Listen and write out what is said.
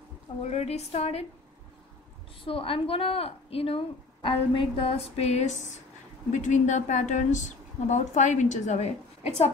I've already started. So I'm gonna, you know, I'll make the space between the patterns about 5 inches away. It's up.